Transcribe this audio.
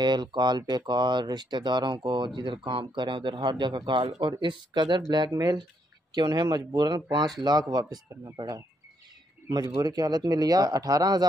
Call पे call, रिश्तेदारों को जिधर काम करें उधर हर जगह कॉल, और इस कदर ब्लैकमेल कि उन्हें मजबूरन 5 लाख वापस करना पड़ा। मजबूरी की हालत में लिया। 18,000।